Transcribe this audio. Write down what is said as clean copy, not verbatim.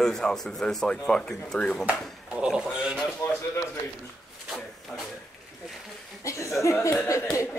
Those houses, there's like fucking three of them. And that's why I said that's dangerous. Here, I'll get it.